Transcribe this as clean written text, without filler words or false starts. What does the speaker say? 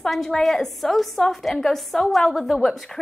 Sponge layer is so soft and goes so well with the whipped cream.